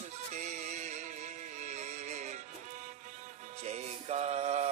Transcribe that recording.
से जयकार।